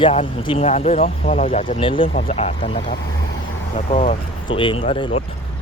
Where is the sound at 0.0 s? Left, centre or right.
Left.